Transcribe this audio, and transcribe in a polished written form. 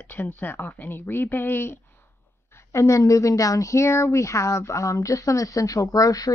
10 cent off any rebate. And then moving down here, we have just some essential groceries.